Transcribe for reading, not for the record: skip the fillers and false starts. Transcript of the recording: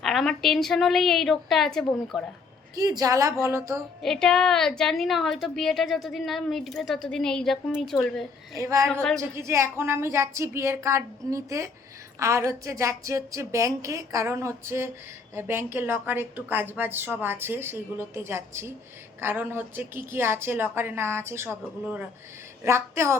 আর আমার টেনশন হলেই এই রোগটা আছে, বমি করা। কি জ্বালা বলো তো। এটা জানি না, হয়তো বিয়েটা যতদিন না মিটবে ততদিন এইরকমই চলবে। এবার হচ্ছে কি যে এখন আমি যাচ্ছি বিয়ের কার্ড নিতে, আর হচ্ছে যাচ্ছি হচ্ছে ব্যাংকে, কারণ হচ্ছে ব্যাংকের লকারে একটু কাজবাজ সব আছে, সেইগুলোতে যাচ্ছি। কারণ হচ্ছে কি কি আছে লকারে না আছে সব ওগুলো রাখতে হবে।